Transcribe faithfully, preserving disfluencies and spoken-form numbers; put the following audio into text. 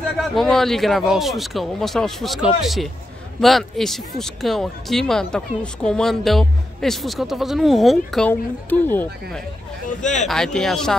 Vamos ali gravar os Fuscão, vou mostrar os Fuscão pra você. Mano, esse Fuscão aqui, mano, tá com os comandão. Esse Fuscão tá fazendo um roncão muito louco, velho. Aí tem essa.